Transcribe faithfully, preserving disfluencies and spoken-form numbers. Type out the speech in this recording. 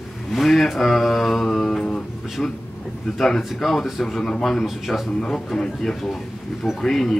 Ми е, почали детально цікавитися вже нормальними сучасними наробками, які є по, і по Україні.